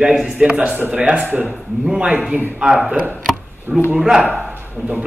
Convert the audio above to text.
Existența și să trăiască numai din artă, lucru rar întâmplat.